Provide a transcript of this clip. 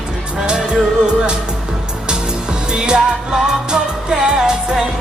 เธอดู อยากลองคบแก้เซ็ง